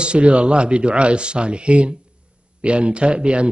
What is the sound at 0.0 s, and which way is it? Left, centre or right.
A man's voice, right.